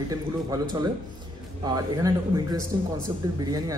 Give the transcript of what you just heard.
আইটেমগুলো ভালো চলে। আর এখানে একটা খুব ইন্টারেস্টিং কনসেপ্টের বিরিয়ানি।